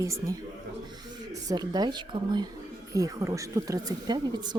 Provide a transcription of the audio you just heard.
Різні з сердечками. І хороші. Тут 35%.